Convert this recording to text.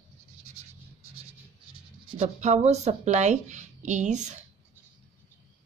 The power supply is